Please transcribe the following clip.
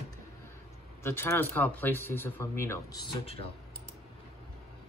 The channel is called PlayStation for Mino. Just search it up.